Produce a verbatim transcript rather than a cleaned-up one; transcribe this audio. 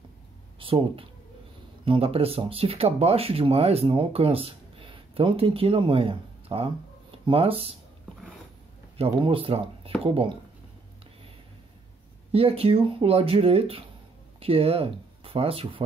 Solto. Não dá pressão. Se ficar baixo demais, não alcança. Então tem que ir na manha, tá? Mas já vou mostrar. Ficou bom. E aqui o lado direito, que é fácil, fácil.